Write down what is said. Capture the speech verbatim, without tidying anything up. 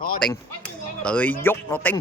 เต็ง เตยยกเนาะเต็ง.